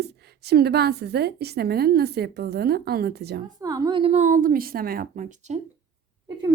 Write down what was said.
Şimdi ben size işlemenin nasıl yapıldığını anlatacağım. Kasnağımı önüme aldım işleme yapmak için. İpimi